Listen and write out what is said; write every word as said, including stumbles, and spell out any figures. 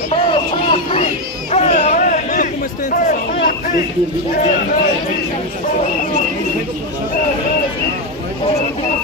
Малко местенце само.